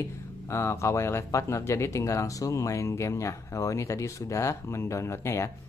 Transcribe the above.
Kawaii Life Partner, jadi tinggal langsung main gamenya. Oh, ini tadi sudah mendownloadnya ya.